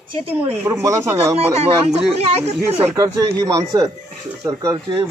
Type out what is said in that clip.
शेतीमुळे. पण मला सांगा, म्हणजे ही सरकारचे ही माणसं आहेत, सरकारचे.